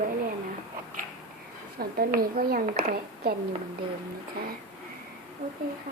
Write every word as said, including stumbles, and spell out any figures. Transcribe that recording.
เลยนะ ส่วนต้นนี้ก็ยังแคระแก่นอยู่เหมือนเดิมนะจ๊ะ โอเคค่ะ